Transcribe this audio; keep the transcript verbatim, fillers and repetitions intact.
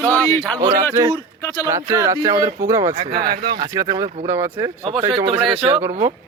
ও রাত্রে রাত্রে রাত্রে আমাদের প্রোগ্রাম আছে, আজকে রাতে আমাদের প্রোগ্রাম আছে, সবটাই তোমাদের সাথে শেয়ার করবো।